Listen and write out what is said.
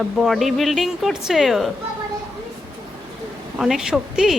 Body building করছে ও। অনেক শক্তি।